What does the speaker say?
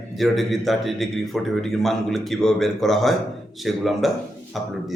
0 degree, 30 degree, 45 degree মানগুলো কীভাবে বের করা হয় সেগুলো আমরা আপলোড দিই।